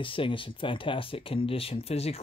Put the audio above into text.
This thing is in fantastic condition physically.